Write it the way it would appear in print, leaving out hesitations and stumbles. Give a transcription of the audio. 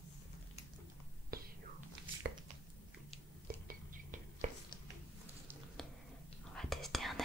On va tester un